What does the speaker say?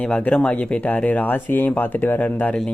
வக்ரமாகி போயிட்டாரு. ராசியையும் பார்த்துட்டு வேற இருந்தார்.